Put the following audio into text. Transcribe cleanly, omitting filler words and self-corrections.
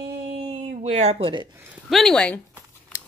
Where I put it. But anyway,